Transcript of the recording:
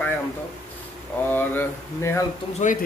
आए हम तो। और नेहल तुम सोई थी?